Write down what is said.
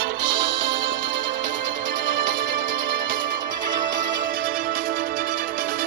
(no speech)